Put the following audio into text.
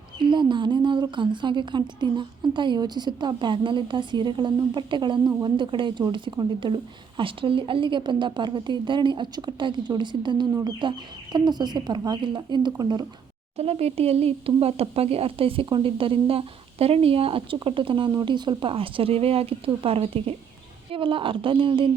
ಇಲ್ಲ ನಾನೇನಾದರೂ ಕನಸಾಗಿ ಕಾಣ್ತಿದ್ದೀನಾ ಅಂತ ಯೋಚಿಸುತ್ತಾ ಬ್ಯಾಗ್ನಲ್ಲಿದ್ದ ಸೀರೆಗಳನ್ನು ಬಟ್ಟೆಗಳನ್ನು ಒಂದು ಕಡೆ ಜೋಡಿಸಿಕೊಂಡಿದ್ದಳು. ಅಷ್ಟರಲ್ಲಿ ಅಲ್ಲಿಗೆ ಬಂದ ಪಾರ್ವತಿ ಧರಣಿ ಅಚ್ಚುಕಟ್ಟಾಗಿ ಜೋಡಿಸಿದ್ದನ್ನು ನೋಡುತ್ತಾ ತನ್ನ ಸೊಸೆ ಪರವಾಗಿಲ್ಲ ಎಂದುಕೊಂಡರು. ಮೊದಲ ಭೇಟಿಯಲ್ಲಿ ತುಂಬ ತಪ್ಪಾಗಿ ಅರ್ಥೈಸಿಕೊಂಡಿದ್ದರಿಂದ ಧರಣಿಯ ಅಚ್ಚುಕಟ್ಟುತನ ನೋಡಿ ಸ್ವಲ್ಪ ಆಶ್ಚರ್ಯವೇ ಆಗಿತ್ತು ಪಾರ್ವತಿಗೆ. ಕೇವಲ ಅರ್ಧ ದಿನದಿಂದ.